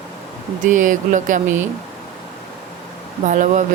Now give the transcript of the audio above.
দিয়ে এগুলোকে আমি ভালোভাবে।